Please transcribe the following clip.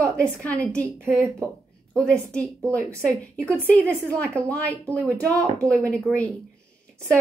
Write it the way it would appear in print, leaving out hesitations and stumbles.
Got this kind of deep purple or this deep blue. So you could see this is like a light blue, a dark blue and a green. So